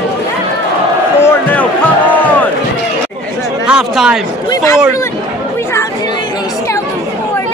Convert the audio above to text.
4-0, come on! Half time. We've absolutely still 4.